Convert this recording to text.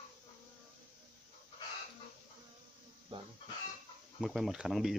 Mới quay mặt khả năng bị.